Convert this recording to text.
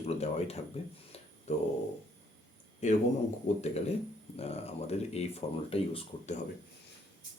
দেওয়াই থাকবে। তো এরকম অঙ্ক করতে গেলে আমাদের এই ফর্মুলাটা ইউজ করতে হবে।